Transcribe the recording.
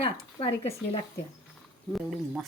वारी कसली लागते. एवढी मस्त.